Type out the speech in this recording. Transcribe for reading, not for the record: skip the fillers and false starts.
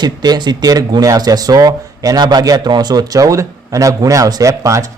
70 ગુણ્યા આવશે 100, એના ભાગ્યા 314 અને ગુણ્યા આવશે 5.